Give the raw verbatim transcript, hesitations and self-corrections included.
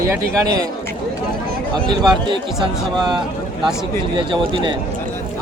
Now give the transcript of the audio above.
या ठिकाणी अखिल भारतीय किसान सभा नाशिक जिल्ह्याच्या वतीने.